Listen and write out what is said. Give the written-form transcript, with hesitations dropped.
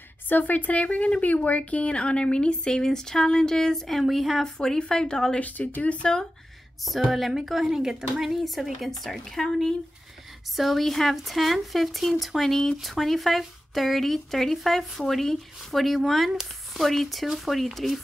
So for today, we're going to be working on our mini savings challenges, and we have $45 to do so. So let me go ahead and get the money so we can start counting. So we have 10, 15, 20, 25, 30, 35, 40, 41, 42, 43,